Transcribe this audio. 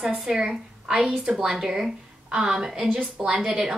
I used a blender and just blended it.